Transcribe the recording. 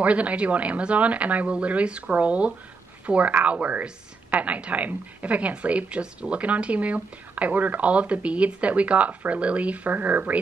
More than I do on Amazon, and I will literally scroll for hours at nighttime if I can't sleep, just looking on Temu. I ordered all of the beads that we got for Lily for her bracelet.